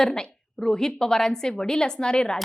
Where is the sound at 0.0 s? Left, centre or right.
Centre.